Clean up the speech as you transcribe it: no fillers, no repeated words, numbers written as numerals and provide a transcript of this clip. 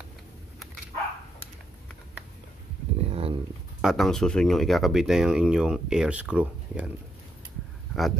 Ayan. At ang susunod nyong ikakabit na yung inyong air screw. Yan. At